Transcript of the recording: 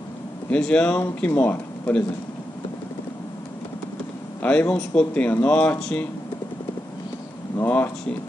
Região que mora, por exemplo. Aí vamos supor que tenha norte, norte.